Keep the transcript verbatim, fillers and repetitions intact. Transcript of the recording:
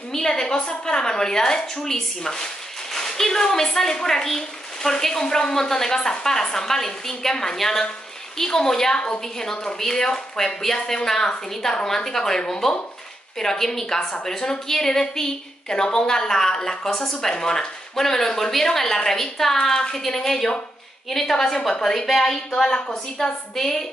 Miles de cosas para manualidades chulísimas. Y luego me sale por aquí, porque he comprado un montón de cosas para San Valentín, que es mañana. Y como ya os dije en otros vídeos, pues voy a hacer una cenita romántica con el bombón, pero aquí en mi casa. Pero eso no quiere decir que no pongan la, las cosas súper monas. Bueno, me lo envolvieron en las revistas que tienen ellos. Y en esta ocasión pues podéis ver ahí todas las cositas de